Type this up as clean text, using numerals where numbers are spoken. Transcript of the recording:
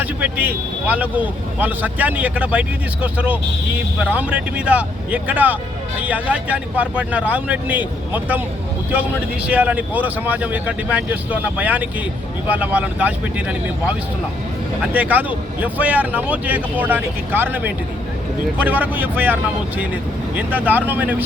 దాచిపెట్టి వాళ్ళు సత్యాన్ని ఎక్కడ బయటికి తీసుకొస్తారో, ఈ రామిరెడ్డి మీద ఎక్కడ ఈ అఘాయిత్యానికి పాల్పడిన రామిరెడ్డిని మొత్తం ఉద్యోగం నుండి తీసేయాలని పౌర సమాజం ఎక్కడ డిమాండ్ చేస్తున్న భయానికి ఇవాళ వాళ్ళను దాచిపెట్టిరని మేము భావిస్తున్నాం. అంతేకాదు, ఎఫ్ఐఆర్ నమోదు చేయకపోవడానికి కారణం ఏంటిది? ఇప్పటి వరకు ఎఫ్ఐఆర్ నమోదు చేయలేదు. ఎంత దారుణమైన విషయం.